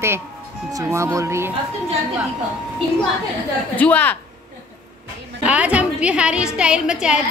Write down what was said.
जुआ बोल रही है, जुआ। आज हम बिहारी स्टाइल में चाय।